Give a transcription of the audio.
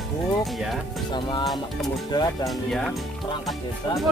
Iya. Bersama pemuda dan perangkat desa.